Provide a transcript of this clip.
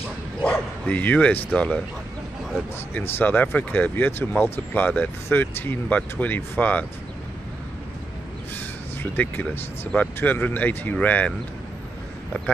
The US dollar, in South Africa, if you had to multiply that 13 by 25, it's ridiculous. It's about 280 Rand. A